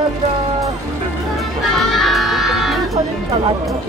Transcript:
감사합니다.